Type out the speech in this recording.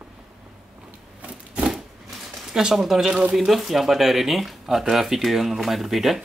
Oke, selamat datang di channel Indo yang pada hari ini ada video yang lumayan berbeda.